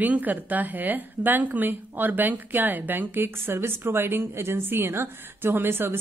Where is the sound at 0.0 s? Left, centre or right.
Right.